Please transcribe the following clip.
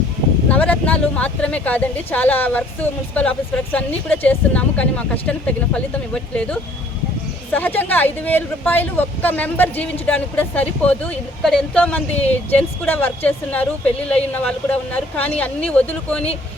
నవరత్నాలు మాత్రమే కాదండి, చాలా works, municipal office works అన్నీ కూడా చేస్తున్నాము. కానీ మా కష్టానికి తగిన ఫలితం ఇవ్వట్లేదు. సహజంగా 5,000 రూపాయలు ఒక్క మెంబర్ జీవించడానికి కూడా సరిపోదు. ఇక్కడ ఎంతోమంది జెంట్స్ కూడా వర్క్ చేస్తున్నారు, పెళ్ళిళ్ళు అయిన వాళ్ళు కూడా ఉన్నారు. కానీ అన్నీ వదులుకొని.